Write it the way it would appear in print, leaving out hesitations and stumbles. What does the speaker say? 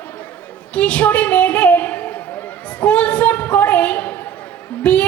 কিশোরী মেয়েদের স্কুল ছুট করেই বিয়ে।